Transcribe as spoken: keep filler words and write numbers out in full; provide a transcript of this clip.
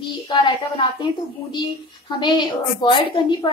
का रायता बनाते हैं तो बूंदी हमें बॉयल करनी पड़ती।